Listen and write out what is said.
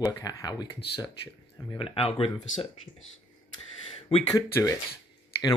Work out how we can search it. And we have an algorithm for searching this. We could do it in a